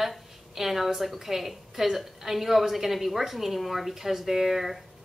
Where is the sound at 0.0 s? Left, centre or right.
Centre.